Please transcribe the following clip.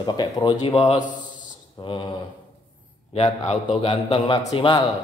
Pakai Proji bos. Lihat auto ganteng maksimal.